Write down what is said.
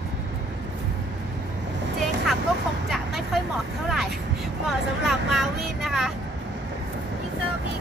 เจขับก็คงจะไม่ค่อยเหมาะเท่าไหร่ เหมาะสำหรับมาวินนะคะ พี่เซอร์พี่